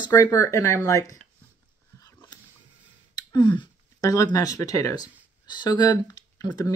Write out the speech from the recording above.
Scraper, and I'm like, I love mashed potatoes. So good with the